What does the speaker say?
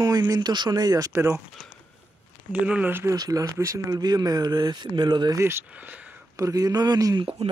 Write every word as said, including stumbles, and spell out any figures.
Movimiento son ellas, pero yo no las veo. Si las veis en el vídeo me, me lo decís, porque yo no veo ninguna.